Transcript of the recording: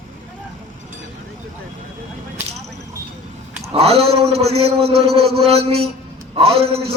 ఆరో రౌండ్ 1500 అడుగుల దూరాన్ని 6 నిమిషాల.